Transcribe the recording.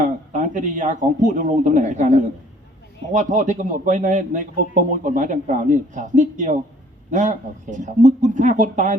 ศาลคดียาของผู้ดำรงตำแหน่งทางการเมือง เพราะว่าโทษที่กำหนดไว้ในประมวลกฎหมายดังกล่าวนี่ ครับ นิดเดียวนะฮะ โอเคครับ เมื่อคุณฆ่าคนตาย